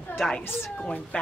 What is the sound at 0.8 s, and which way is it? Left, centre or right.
Speech, left.